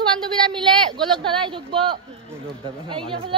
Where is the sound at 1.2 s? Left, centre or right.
Right.